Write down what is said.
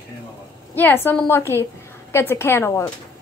Cantaloupe. Yeah, someone lucky gets a cantaloupe.